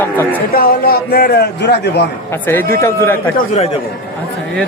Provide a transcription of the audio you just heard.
এটা হলো আপনার জোড়াই দেবো আমি। আচ্ছা, এই দুইটাও জোড়ায় থাকবে। এটাও জোড়াই দেবো। আচ্ছা, এর।